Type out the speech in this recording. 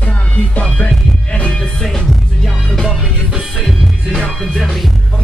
Time, Keith by Benny and Eddie. The same reason y'all could love me is the same reason y'all condemn me. I'm